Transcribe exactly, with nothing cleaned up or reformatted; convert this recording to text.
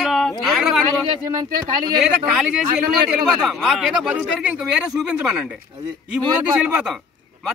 లేదా ఖాళీ చేసి వెళ్ళిపోతే వెళ్ళిపోతాం. మాకేదో బతుకు తిరిగి ఇంకా వేరే చూపించమనండి. ఈ ఊరికి వెళ్ళిపోతాం.